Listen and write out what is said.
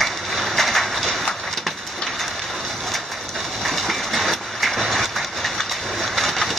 (no speech)